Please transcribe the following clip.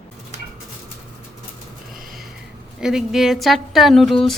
এদিক দিয়ে 4টা নুডলস।